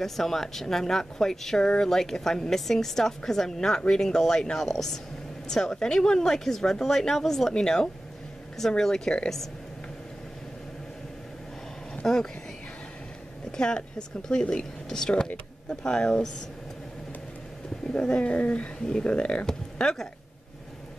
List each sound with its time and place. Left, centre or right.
0.0 s a woman's voice: centre
12.0 s speech: centre
13.6 s a woman's voice: left
17.9 s speech: left
18.3 s speech: left
19.4 s speech: centre